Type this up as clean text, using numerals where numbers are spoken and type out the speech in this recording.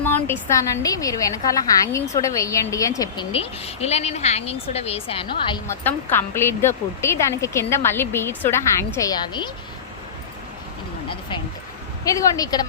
Amount ఇస్తానండి, మీరు వెనకాల హ్యాంగింగ్స్ కూడా వెయ్యండి అని చెప్పింది. ఇలా నేను హ్యాంగింగ్స్ కూడా వేసాను. అవి మొత్తం కంప్లీట్గా కుట్టి దానికి కింద మళ్ళీ బీడ్స్ కూడా హ్యాంగ్ చేయాలి. ఇదిగోండి అది ఫ్రంట్. ఇదిగోండి ఇక్కడ.